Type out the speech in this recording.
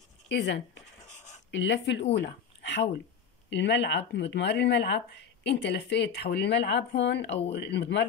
إذا اللفة الأولى حول الملعب، مضمار الملعب، أنت لفيت حول الملعب هون أو المضمار.